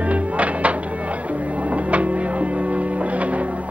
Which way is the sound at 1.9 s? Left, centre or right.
Right.